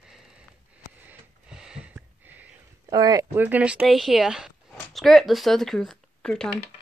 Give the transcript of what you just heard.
Alright, we're gonna stay here. Screw it, let's throw the crouton.